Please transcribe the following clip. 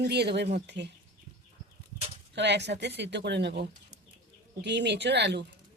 দিয়ে দেবো এর মধ্যে, সব একসাথে সিদ্ধ করে নেব, ডিম, এঁচোড়, আলু।